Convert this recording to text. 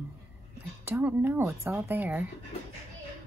I don't know, it's all there.